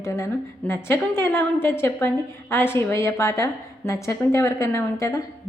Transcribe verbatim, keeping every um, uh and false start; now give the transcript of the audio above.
అంటున్నాను. నచ్చకుంటే ఎలా ఉంటుంది చెప్పండి? ఆ శివయ్య పాట నచ్చకుంటే ఎవరికన్నా ఉంటుందా?